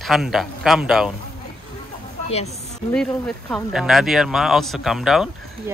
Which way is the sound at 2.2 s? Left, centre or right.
Left.